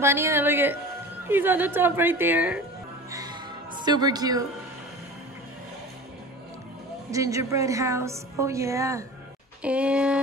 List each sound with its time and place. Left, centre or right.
0.0 s a woman's voice: centre
3.1 s music: centre
7.1 s a woman's voice: centre
9.6 s a sound: centre